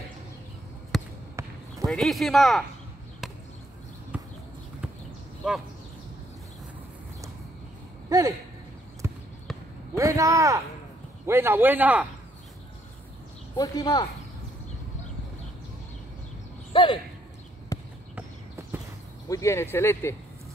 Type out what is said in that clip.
Buenísima. Vamos. Dele. Buena. Buena, buena. Última. Dele. Muy bien, excelente.